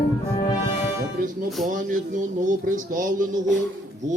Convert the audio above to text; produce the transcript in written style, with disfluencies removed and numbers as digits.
За приснопам'ятного новопреставленого.